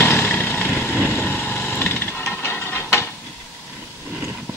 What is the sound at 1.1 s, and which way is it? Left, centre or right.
Wood, left.